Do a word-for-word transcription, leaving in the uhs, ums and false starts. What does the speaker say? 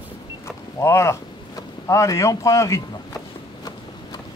Voilà. Allez, on prend un rythme.